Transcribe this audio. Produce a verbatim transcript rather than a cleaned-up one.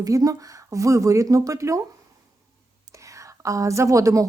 Відповідно, виворітну петлю, заводимо.